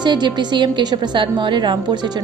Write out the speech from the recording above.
से deputy CM Keshav Prasad Maurya, Rampur से।